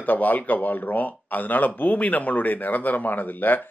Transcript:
வாழ்க்கை வாழ்றோம். அதனால பூமி நம்மளுடைய நிரந்தரமானது இல்லை.